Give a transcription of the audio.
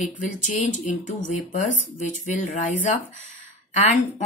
It will change into vapors which will rise up, and